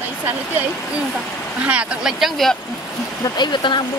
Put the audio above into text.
សិនទៀតអីហើយអាទឹកលិចចឹងវារត់អីវាទៅណា។